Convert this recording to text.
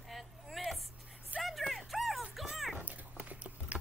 And missed. Cedric! Charles Clark!